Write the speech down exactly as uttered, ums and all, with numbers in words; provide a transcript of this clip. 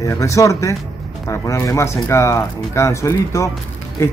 Resorte para ponerle más en cada, en cada anzuelito.